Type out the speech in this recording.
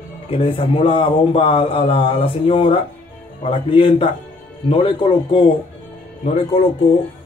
Que le desarmó la bomba a la señora, a la clienta, no le colocó.